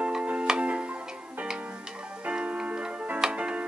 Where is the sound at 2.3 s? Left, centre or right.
Centre.